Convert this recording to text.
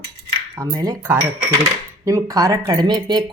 ಆಮೇಲೆ ಖಾರದ ಪುಡಿ. ನಿಮ್ಗೆ ಖಾರ ಕಡಿಮೆ ಬೇಕು.